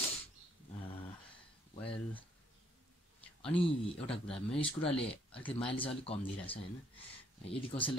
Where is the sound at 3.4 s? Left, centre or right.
Centre.